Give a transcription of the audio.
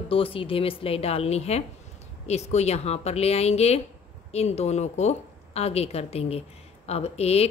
दो सीधे में सिलाई डालनी है। इसको यहाँ पर ले आएंगे, इन दोनों को आगे कर देंगे। अब एक।